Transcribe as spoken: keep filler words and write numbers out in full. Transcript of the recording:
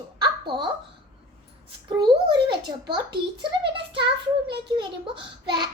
അപ്പോൾ സ്ക്രൂ ഊരി വെച്ചപ്പോൾ ടീച്ചർ പിന്നെ സ്റ്റാഫ് റൂമിലേക്ക് വരുമ്പോൾ.